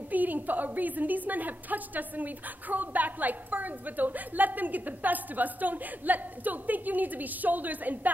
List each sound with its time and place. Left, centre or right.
0.1 s a woman's voice: right